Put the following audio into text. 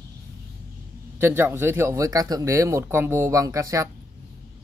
Trân trọng giới thiệu với các thượng đế một combo băng cassette.